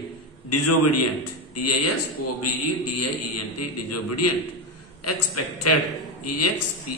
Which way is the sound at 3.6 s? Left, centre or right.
Left.